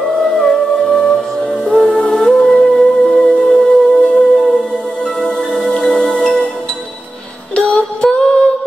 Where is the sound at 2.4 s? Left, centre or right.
Left.